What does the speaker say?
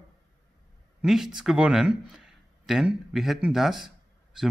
nichts gewonnen, denn wir hätten das